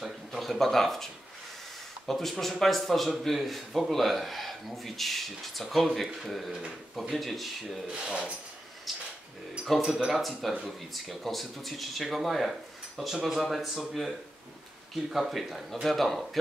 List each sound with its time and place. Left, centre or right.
0.0 s speech: centre
7.9 s speech: centre
8.9 s a sound: centre
9.8 s speech: centre